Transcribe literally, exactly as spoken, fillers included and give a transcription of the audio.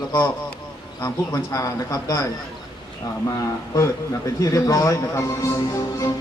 แล้วก็ ทางผู้บัญชานะครับได้ อ่ามาเปิดนะเป็นที่เรียบร้อยนะครับ